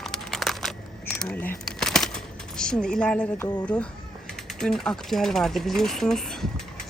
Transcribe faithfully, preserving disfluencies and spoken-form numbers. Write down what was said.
Şöyle. Şimdi ilerlere doğru, dün aktüel vardı biliyorsunuz.